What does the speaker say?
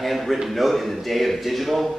Handwritten note in the day of digital.